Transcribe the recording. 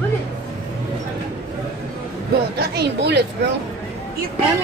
Bro, that ain't bullets, bro.